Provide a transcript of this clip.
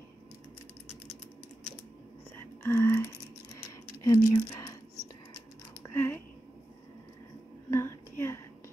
That I am your master, okay? Not yet.